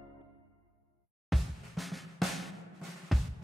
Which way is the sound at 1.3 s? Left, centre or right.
Centre.